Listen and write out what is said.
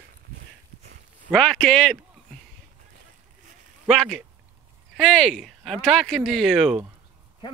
Rocket! Rocket! Hey, I'm talking to you.